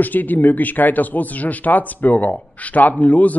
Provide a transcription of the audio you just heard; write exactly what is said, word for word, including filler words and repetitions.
Besteht die Möglichkeit, dass russische Staatsbürger Staatenlose